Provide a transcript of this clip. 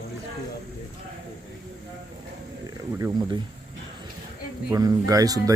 व्हिडिओमध्ये पण गायसुद्धा.